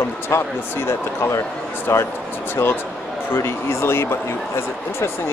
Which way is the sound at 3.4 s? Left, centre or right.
Left.